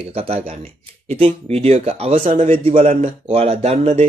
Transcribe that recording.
එක කතා කරන්නේ. ඉතින් වීඩියෝ එක අවසාන වෙද්දි බලන්න ඔයාලා දන්න දේ.